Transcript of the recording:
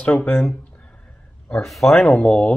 Open our final mold.